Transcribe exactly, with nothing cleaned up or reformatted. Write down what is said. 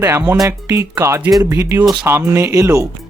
এমন একটি কাজের ভিডিও সামনে এলো।